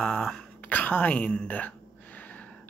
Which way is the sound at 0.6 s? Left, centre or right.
Left.